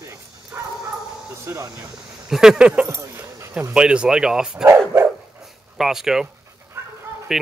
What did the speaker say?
To sit on you. Bite his leg off. Bosco. Be